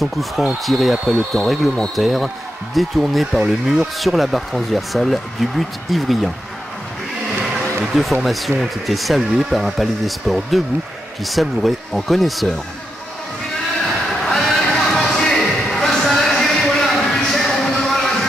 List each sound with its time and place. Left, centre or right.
0.0 s speech: centre
7.8 s speech: centre
14.2 s a sound: centre